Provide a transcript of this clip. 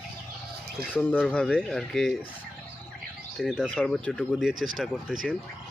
খুব সুন্দরভাবে আর কি তিনি তার সর্বোচ্চটুকু দিয়ে চেষ্টা করতেছেন।